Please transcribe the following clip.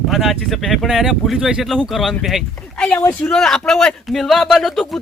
વાત સાચી છે ભાઈ, પણ યાર ભૂલી જાય છે એટલે શું કરવાનું ભાઈ? અલ્યા, ઓય શીરો આપણે ઓય મિલવા આવવાનું હતું.